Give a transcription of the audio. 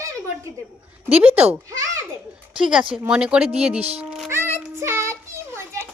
আমি বোনকে দেবো। দিবি তো? হ্যাঁ, দেবো। ঠিক আছে, মনে করে দিয়ে দিস. আচ্ছা, কি মজা।